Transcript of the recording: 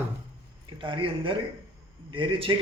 કે તારી અંદર ધૈર્ય છે.